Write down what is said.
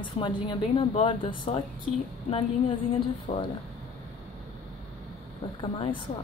Esfumadinha bem na borda, só aqui na linhazinha de fora. Vai ficar mais suave.